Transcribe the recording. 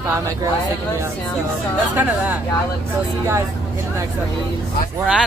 My grandma's picking me up, so that's kind of that. So see you guys in the next update. We're at